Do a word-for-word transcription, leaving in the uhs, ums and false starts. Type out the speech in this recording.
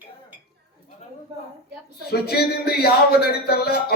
ಶುಚಿದಿಂದ ಯಾವ ನಡೀತಲ್ಲ.